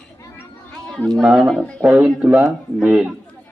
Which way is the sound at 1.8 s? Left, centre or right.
Centre.